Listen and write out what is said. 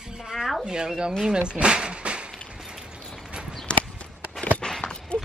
Now? Yeah, we got Mima's now.